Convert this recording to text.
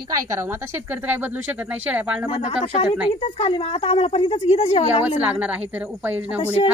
काय करावं आता? शेतकरी तर काही बदलू शकत नाही, शेळ्या पाळणं बंद करू शकत नाही. इथंच खाली, आता आम्हाला पण इथंच यावंच लागणार आहे. तर उपाययोजना होणे.